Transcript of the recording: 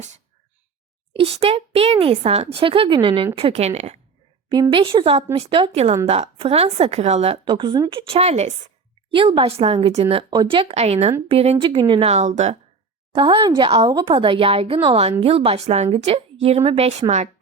İşte 1 Nisan şaka gününün kökeni. 1564 yılında Fransa Kralı 9. Charles yıl başlangıcını Ocak ayının birinci gününe aldı. Daha önce Avrupa'da yaygın olan yıl başlangıcı 25 Mart.